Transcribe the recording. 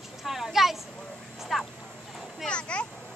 Guys, stop. Come on, Gray.